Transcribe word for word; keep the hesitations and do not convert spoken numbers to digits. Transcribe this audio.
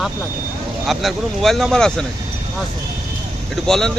লাগে। আপনার কোনো মোবাইল নাম্বার আছে নাকি? আছে। একটু বলেন।